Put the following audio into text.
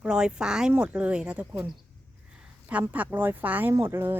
ลอยฟ้าให้หมดเลยนะทุกคน ทำผักลอยฟ้าให้หมดเลย